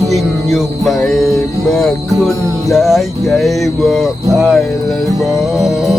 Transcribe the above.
ยิ่งอยู่ไปเมื่อคุณหลายใจบอกอ้ายเลยบ่